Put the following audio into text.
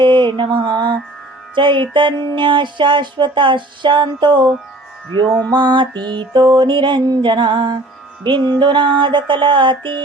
नमः. चैतन्य शाश्वता शांतो व्योमातीतो निरंजना बिंदुनादकलाती.